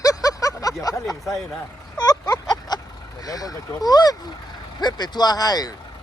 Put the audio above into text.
มันเหยียบคันเร่งใส่นะ แล้วมันกระจก โอ้ยเพชรไปทั่วให้